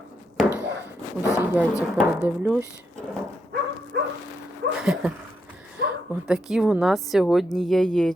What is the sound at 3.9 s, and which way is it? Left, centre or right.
Dog, right.